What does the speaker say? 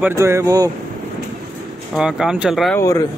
पर जो है वो काम चल रहा है और।